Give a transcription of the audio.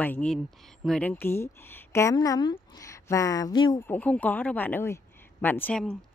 7.000 người đăng ký, kém lắm. Và view cũng không có đâu bạn ơi. Bạn xem.